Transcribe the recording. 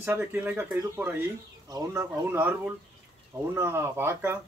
Sabe quién le haya caído por ahí, a un árbol, a una vaca.